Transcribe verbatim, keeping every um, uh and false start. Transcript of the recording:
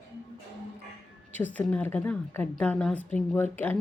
చూస్తున్నారు కదా, కడ్దానా, spring work and.